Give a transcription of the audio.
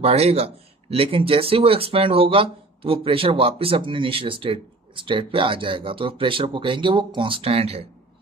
बढ़ेगा, लेकिन जैसे वो एक्सपेंड होगा तो वो प्रेशर वापस अपने इनिशियल स्टेट पे आ जाएगा, तो प्रेशर को कहेंगे वो कांस्टेंट है।